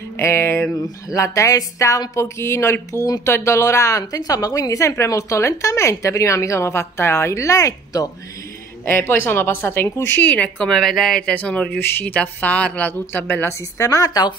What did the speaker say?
La testa un pochino, il punto è dolorante, insomma, quindi sempre molto lentamente. Prima mi sono fatta il letto, poi sono passata in cucina e come vedete sono riuscita a farla tutta bella sistemata. Ho